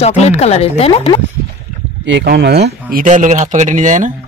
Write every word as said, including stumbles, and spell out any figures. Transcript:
Chocolate কালারের, তাই না? এ কেমন মানে এটা লোকের হাত পা কেটে নিয়ে যায় না?